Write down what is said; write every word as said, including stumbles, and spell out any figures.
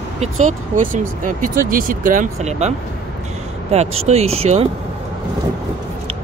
пятьсот восемь, пятьсот десять грамм хлеба. Так, что еще?